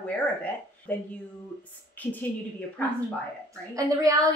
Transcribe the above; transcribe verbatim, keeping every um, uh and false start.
Aware of it, then you continue to be oppressed Mm-hmm. by it, right? And the reality